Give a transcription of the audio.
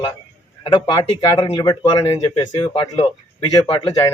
అంటే party cadre నిలబెట్టుకోవాలని అని చెప్పేసి పార్టీలో బీజేపీ పార్టీలో జాయిన్.